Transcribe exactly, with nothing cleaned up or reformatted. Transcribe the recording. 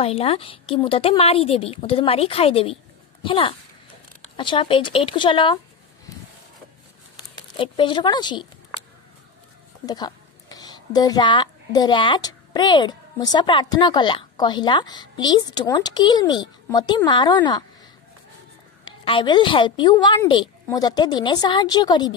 କହିଲା କି ମୁଁ ତତେ ମାରିଦେବି, ମୁଁ ତତେ ମାରିକି ଖାଇଦେବି। ହେଲା? ଆଚ୍ଛା, ପେଜ୍ ଏଇଟ୍କୁ ଚାଲ। ଏଇଟ୍ ପେଜ୍ରେ କ'ଣ ଅଛି ଦେଖ। The the rat prayed, ମୂଷା ପ୍ରାର୍ଥନା କଲା, କହିଲା, "Please don't kill me." ମୋତେ ମାର ନା। "I will help you one day." ମୁଁ ତତେ ଦିନେ ସାହାଯ୍ୟ କରିବି।